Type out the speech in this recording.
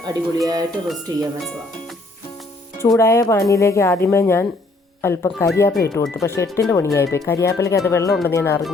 അടിപൊളിയായിട്ട് റോസ്റ്റ് ചെയ്യാൻ വെച്ചതാണ്. ചൂടായ പാനിയിലേക്ക് ആദ്യമേ ഞാൻ അല്പം കരിയാപ്പില ഇട്ട് കൊടുത്തു. പക്ഷേ എട്ടിന്റെ പണിയായിപ്പോയി. കരിയാപ്പിലയ്ക്ക് അത് വെള്ളം ഉണ്ടെന്ന് ഞാൻ.